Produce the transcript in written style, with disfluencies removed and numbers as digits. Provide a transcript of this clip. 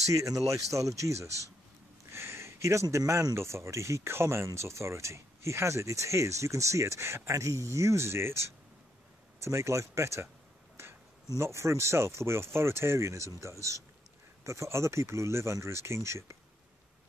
See it in the lifestyle of Jesus. He doesn't demand authority, he commands authority. He has it, it's his, you can see it, and he uses it to make life better. Not for himself, the way authoritarianism does, but for other people who live under his kingship.